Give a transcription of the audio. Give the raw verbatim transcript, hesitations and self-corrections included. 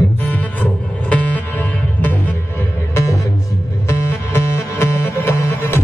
Musik from Potensi.